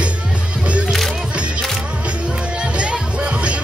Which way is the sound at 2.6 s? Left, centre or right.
Right.